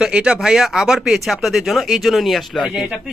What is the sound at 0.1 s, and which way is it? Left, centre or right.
Speech, right.